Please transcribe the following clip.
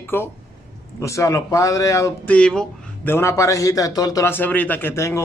O sea, los padres adoptivos de una parejita de tórtola cebrita que tengo